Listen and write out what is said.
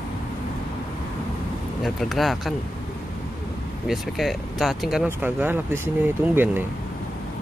Ya pergerakan. Biasanya kayak cacing karena suka galak di sini nih, tumben nih.